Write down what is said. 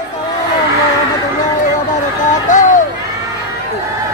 Warahmatullahi wabarakatuh.